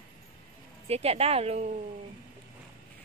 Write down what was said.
Txiav caj dab lus.